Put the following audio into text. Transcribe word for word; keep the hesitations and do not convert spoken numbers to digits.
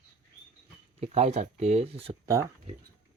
ते काय चाटते शकता.